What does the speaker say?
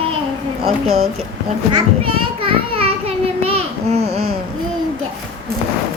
Okay okay. அப்படியே காயாக்கணுமே. ம் ம். இங்க.